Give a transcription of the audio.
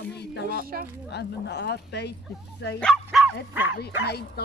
Ich da einem Arbeiter gesagt, jetzt habe ich gemeint,